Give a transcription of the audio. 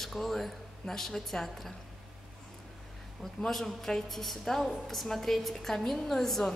Школы нашего театра. Вот можем пройти сюда, посмотреть каминную зону.